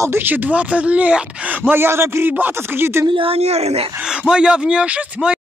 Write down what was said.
Балдыча 20 лет. Моя перебата с какими-то миллионерами. Моя внешность, моя.